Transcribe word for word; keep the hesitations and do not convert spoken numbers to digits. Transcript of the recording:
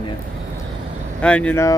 And you know,